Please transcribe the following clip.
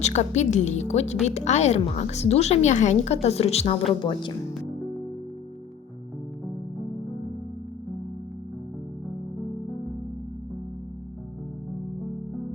Під лікоть від Airmax дуже м'ягенька та зручна в роботі.